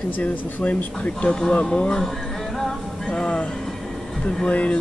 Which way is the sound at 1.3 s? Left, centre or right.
Centre.